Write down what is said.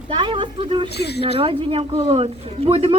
Вітаю вас, подружки, з народженням колодки. Будемо.